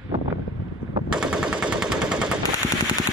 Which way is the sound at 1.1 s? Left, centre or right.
Centre.